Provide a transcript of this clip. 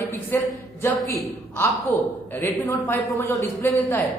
Pixel, जबकि आपको Redmi Note 5 Pro में जो डिस्प्ले मिलता है।